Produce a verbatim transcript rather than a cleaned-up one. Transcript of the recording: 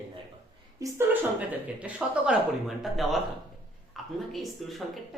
স্থূল সংকেতের ক্ষেত্রে শতকরা পরিমাণটা দেওয়া থাকবে, আপনাকে স্থূল সংকেতটা।